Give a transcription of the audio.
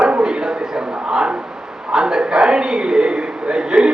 பழங்குடி இனத்தை சேர்ந்த ஆண் அந்த கழனியிலே இருக்கிற எலி.